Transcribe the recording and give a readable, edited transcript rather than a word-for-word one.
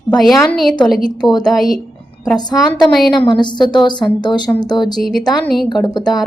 భయాన్ని తొలగిపోతాయి. ప్రశాంతమైన మనస్సుతో సంతోషంతో జీవితాన్ని గడుపుతారు.